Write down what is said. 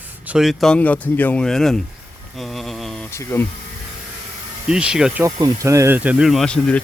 저희 땅 같은 경우에는 지금 이 시가 조금 전에 제가 늘 말씀드렸.